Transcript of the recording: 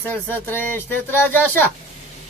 Să trăiește, trage așa.